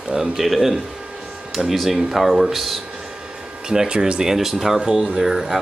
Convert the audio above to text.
Data in. I'm using Powerwerx connectors, the Anderson power pole. They're